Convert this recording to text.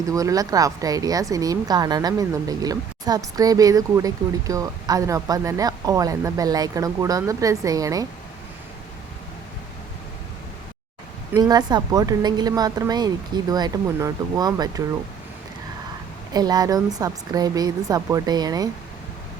ഇതുപോലുള്ള craft ideas ഇനിയും കാണണമെന്നുണ്ടെങ്കിലും subscribe ചെയ്ത് കൂടെ കൂടിക്കോ. അതിനൊപ്പം തന്നെ ഓൾ എന്ന ബെല്ലൈക്കണും കൂടെ ഒന്ന് പ്രസ് ചെയ്യണേ. നിങ്ങളെ സപ്പോർട്ട് ഉണ്ടെങ്കിൽ മാത്രമേ എനിക്ക് ഇതുമായിട്ട് മുന്നോട്ട് പോകാൻ പറ്റുള്ളൂ. എല്ലാവരും ഒന്ന് സബ്സ്ക്രൈബ് ചെയ്ത് സപ്പോർട്ട് ചെയ്യണേ.